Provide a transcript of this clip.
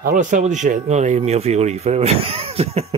Allora stavo dicendo, non è il mio frigorifero.